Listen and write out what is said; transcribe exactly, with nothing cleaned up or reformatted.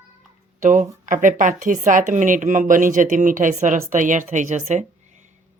તો આપણે પાંચથી સાત મિનિટમાં બની જતી મીઠાઈ સરસ તૈયાર થઈ જશે.